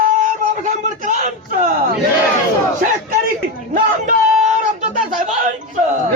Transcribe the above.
बाबासाहेब आंबेडकरांचा, शेतकरी नामदार अब्दुल साहेबांचा.